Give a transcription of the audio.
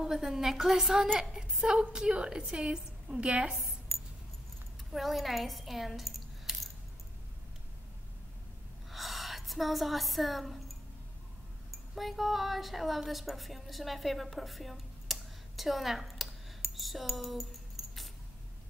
With a necklace on it. It's so cute. It says Guess. Really nice, and it smells awesome. Oh my gosh, I love this perfume. This is my favorite perfume till now. So.